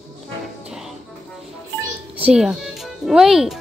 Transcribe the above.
See ya. Wait!